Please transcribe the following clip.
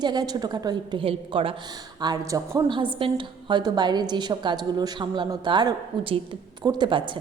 জায়গায় ছোটোখাটো একটু হেল্প করা। আর যখন হাজব্যান্ড হয়তো বাইরের যেসব কাজগুলো সামলানো তার উচিত, করতে পারছে।